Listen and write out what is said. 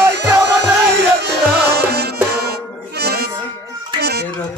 کیٛاہ وَنَے ییٚتہِ راوَن۔